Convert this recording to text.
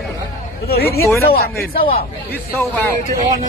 Hít túi 500.000. Hít sâu vào. Hít sâu vào.